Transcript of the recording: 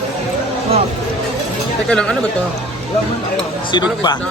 Teka lang, ano ba to? Sinugba.